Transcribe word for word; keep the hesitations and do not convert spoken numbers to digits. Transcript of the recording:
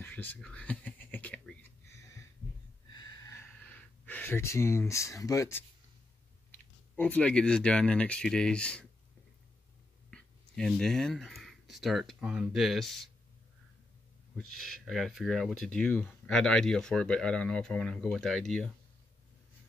I can't read. thirteens, but hopefully I get this done in the next few days, and then start on this, which I gotta figure out what to do. I had the idea for it, but I don't know if I wanna go with the idea.